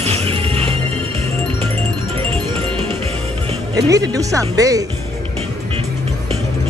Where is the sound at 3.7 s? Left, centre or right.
Centre.